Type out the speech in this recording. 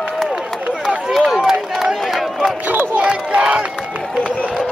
Come on!